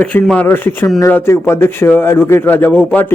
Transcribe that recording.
दक्षिण महाराष्ट्र शिक्षण मंडळाचे उपाध्यक्ष ॲडव्होकेट राजाभाऊ पाटील.